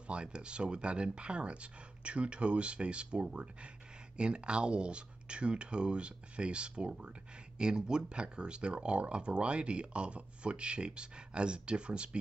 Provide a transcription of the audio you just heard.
This so that in parrots, two toes face forward. In owls, two toes face forward. In woodpeckers, there are a variety of foot shapes as different species.